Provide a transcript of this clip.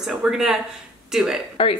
So we're gonna do it. All right,